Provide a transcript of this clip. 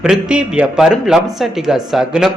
వృత్తి వ్యాపారం లాభసాటిగా సాగును.